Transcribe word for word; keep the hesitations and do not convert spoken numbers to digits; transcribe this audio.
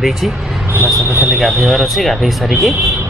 ଦେଇଛି, ବାସ୍ ଏବେ ଖାଲି ଗାଧୋଇବାର ଅଛି। ଗାଧୋଇ ସାରିକି।